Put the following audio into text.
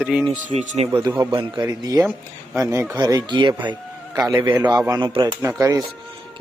છત્રીની સ્વિચની બધું બંધ કરી દઈએ અને ઘરે ગઈએ ભાઈ. કાલે વહેલો આવવાનો પ્રયત્ન કરીશ.